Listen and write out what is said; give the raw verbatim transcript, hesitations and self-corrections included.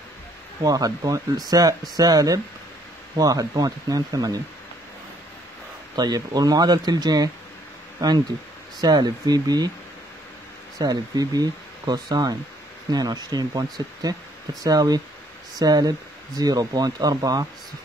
واحد point سالب واحد point اثنين ثمانية. طيب، والمعادلة ال J عندي سالب V B سالب V B cosine اثنين وعشرين point ستة بتساوي سالب صفر point أربعة.